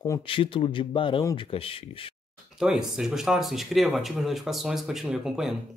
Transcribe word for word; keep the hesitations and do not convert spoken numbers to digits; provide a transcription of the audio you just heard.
Com o título de Barão de Caxias. Então é isso, se vocês gostaram, se inscrevam, ativem as notificações e continuem acompanhando.